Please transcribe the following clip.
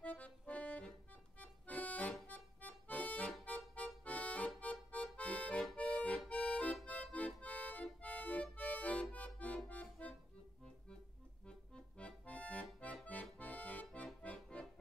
(no speech)